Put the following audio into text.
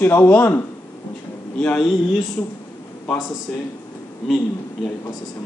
Tirar o ano, e aí isso passa a ser mínimo, e aí passa a ser.